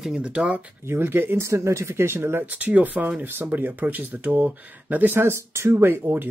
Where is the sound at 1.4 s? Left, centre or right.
Right.